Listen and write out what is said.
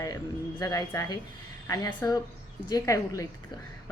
जगायचं आहे आणि असं जे काय उरलं आहे तितकं.